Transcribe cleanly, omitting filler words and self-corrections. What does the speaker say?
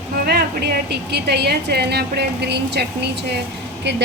હવે આપણી આ ટિક્કી તૈયાર છે અને આપણે ગ્રીન ચટણી છે કે.